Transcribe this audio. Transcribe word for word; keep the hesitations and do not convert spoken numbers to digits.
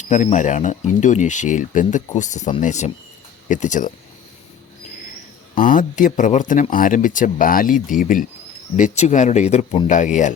മിഷണറിമാരാണ് ഇന്തോനേഷ്യയിൽ പെന്തക്കോസ്ത് സന്ദേശം എത്തിച്ചത്. ആദ്യ പ്രവർത്തനം ആരംഭിച്ച ബാലി ദ്വീപിൽ ഡച്ചുകാരുടെ എതിർപ്പുണ്ടാകയാൽ.